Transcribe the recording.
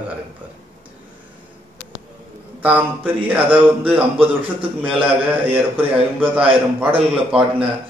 ஆரம்பிப்பார். தான் பெரிய, அதாவது வந்து 50 வருஷத்துக்கு மேலாக ஏறக்குறைய 50,000 பாடல்களை பாடின.